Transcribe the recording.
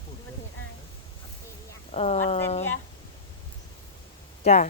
อยู่ประเทศอะไร ออสเตรเลีย จ้ะ